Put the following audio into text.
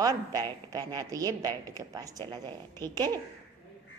और बेल्ट पहना है तो ये बेल्ट के पास चला जाएगा, ठीक है।